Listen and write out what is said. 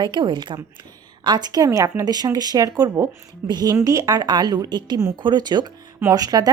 সবাইকে welcome. আজকে আমি আপনাদের সঙ্গে শেয়ার করব ভেন্ডি আর আলুর একটি মুখরোচক মশলাদার।